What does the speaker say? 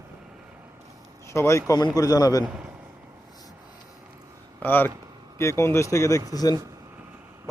সবাই কমেন্ট করে জানাবেন। আর কে কোন দেশ থেকে দেখতেছেন।